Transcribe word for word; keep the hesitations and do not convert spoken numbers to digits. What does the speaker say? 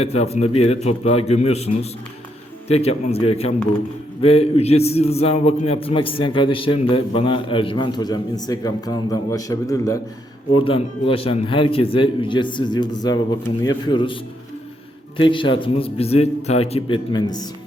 Etrafında bir yere toprağa gömüyorsunuz. Tek yapmanız gereken bu. Ve ücretsiz yıldızname bakımı yaptırmak isteyen kardeşlerim de bana Ercüment Hocam Instagram kanalından ulaşabilirler. Oradan ulaşan herkese ücretsiz yıldızname bakımını yapıyoruz. Tek şartımız bizi takip etmeniz.